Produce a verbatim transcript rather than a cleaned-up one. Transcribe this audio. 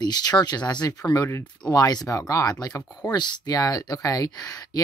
These churches as they've promoted lies about God. Like, of course, yeah, okay. Yeah.